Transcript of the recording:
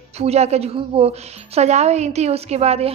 पूजा का वो सजा रही थी। उसके बाद।